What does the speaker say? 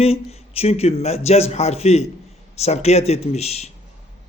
Çünkü cezm harfi sebkiyet etmiş.